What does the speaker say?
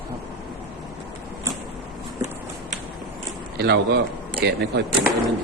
ครับ ไอเราก็แกะไม่ค่อยเป็นก็นึ่ง